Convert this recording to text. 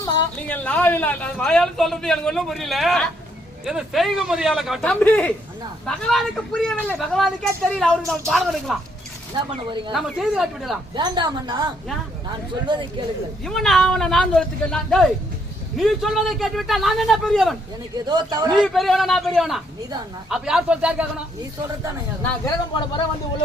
நீங்கள் நாவில வாயால சொல்றது எனக்கு ஒண்ணும் புரியல. ஏதோ செய்கை முறையால காட்டு. தம்பி, அண்ணா. பகவானுக்கு புரியவில்லை, பகவானுக்கே தெரியல. அவருக்கு நம்ம பாடம் எடுக்கலாம். என்ன பண்ண போறீங்க? நம்ம செய்து காட்டி விடலாம். வேண்டாம் அண்ணா, ஏன்? நான் சொல்வதை கேளுங்கள். இவன் அவனை நான் சொல்றதுக்கு நான், டேய், நீ சொல்வதை கேட்டுவிட்டா நான் என்ன பெரியவன்? எனக்கு ஏதோ தவறு. நீ பெரியவனா நான் பெரியவனா? நீதான் அண்ணா. அப்ப யார் சொல்லிட்டா கேட்கணும்? நீ சொல்றதுதான் நான். நான் கிரகம் போட போறேன், வந்து உள்ள.